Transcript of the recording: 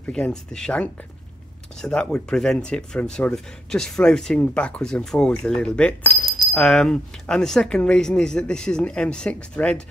Against the shank, so that would prevent it from sort of just floating backwards and forwards a little bit. And the second reason is that this is an M6 thread.